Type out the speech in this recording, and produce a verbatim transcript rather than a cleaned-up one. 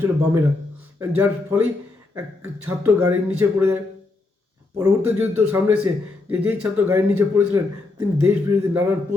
বামেরা, যার ফলেই এক ছাত্র গাড়ির নিচে পড়ে যায়। পরবর্তী যেহেতু সামনে এসে যে যেই ছাত্র গাড়ির নিচে পড়েছিলেন তিনি দেশ বিরোধী নানান।